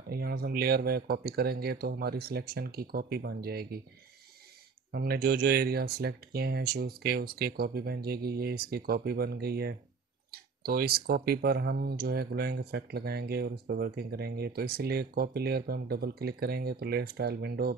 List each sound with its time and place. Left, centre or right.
0.1 s speech: right
4.9 s speech: right